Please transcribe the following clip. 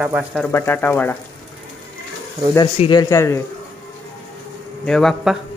Pasta और बटाटा वड़ा। और उधर सीरियल चल रही है। देव बाप्पा।